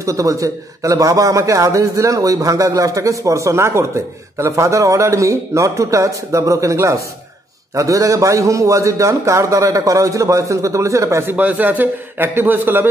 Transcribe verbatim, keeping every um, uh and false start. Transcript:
করতে বলছে। তাহলে বাবা আমাকে আদেশ দিলেন ওই ভাঙা গ্লাসটাকে স্পর্শ না করতে। তাহলে Father ordered me not to touch the broken glass. আর দুই দাগে By whom was it done? কার দ্বারা এটা করা হয়েছিল? ভয়েস চেঞ্জ করতে বলেছে। এটা প্যাসিভ ভয়েসে আছে, অ্যাক্টিভ ভয়েস করলে হবে।